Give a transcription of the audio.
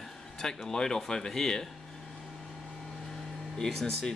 Take the load off over here. You can see